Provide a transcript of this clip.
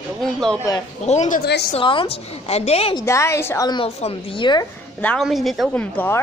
Rondlopen rond het restaurant. En dit, daar is allemaal van bier. Daarom is dit ook een bar.